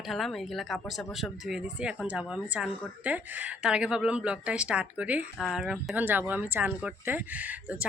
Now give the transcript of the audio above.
পাঠালাম, এইগুলা কাপড় চাপড় সব ধুয়ে দিছি। এখন যাবো আমি চান করতে। তার আগে ভাবলাম ব্লগটা স্টার্ট করি। আর এখন যাব আমি চান করতে। তো।